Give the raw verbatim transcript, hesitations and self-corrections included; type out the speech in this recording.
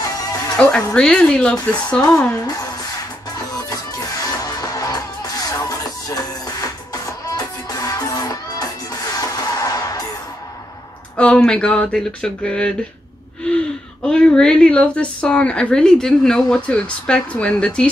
Oh, I really love this song. Love is a game. Just I wanna say, if you don't know, now you know. Deal. Oh my god, they look so good. Oh, I really love this song. I really didn't know what to expect when the teaser.